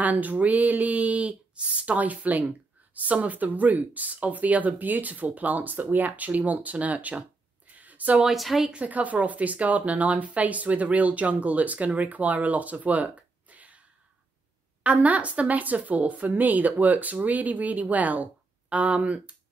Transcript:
And really stifling some of the roots of the other beautiful plants that we actually want to nurture. So I take the cover off this garden and I'm faced with a real jungle that's going to require a lot of work. And that's the metaphor for me that works really, really well.